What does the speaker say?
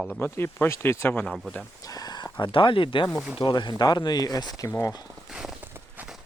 От і почти це вона буде. А далі йдемо до легендарної Ескімо.